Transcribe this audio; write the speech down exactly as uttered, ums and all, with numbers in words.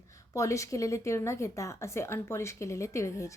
Polish केलेले तीळ न घेता असे अनपॉलिश केलेले तीळ घ्यायचे.